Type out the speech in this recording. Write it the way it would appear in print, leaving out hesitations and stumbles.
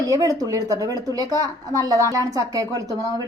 വലിയ വെളുത്തുള്ളി എടുത്തിട്ടുണ്ട്. വെളുത്തുള്ളിയൊക്കെ നല്ലതാണ്. ചക്കയൊക്കെ ഒലുത്തുമ്പോൾ നമ്മൾ.